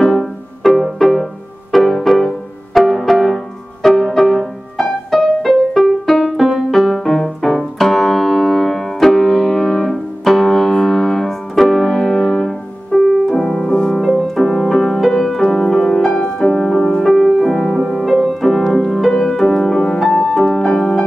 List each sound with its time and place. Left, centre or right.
0.1 s music: centre
5.9 s music: centre
14.3 s music: centre
17.3 s music: centre
17.6 s music: centre
17.8 s music: centre